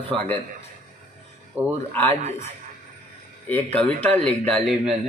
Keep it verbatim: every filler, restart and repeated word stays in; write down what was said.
स्वागत। और आज एक कविता लिख डाली मैंने।